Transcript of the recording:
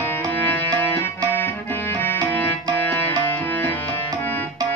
(no speech)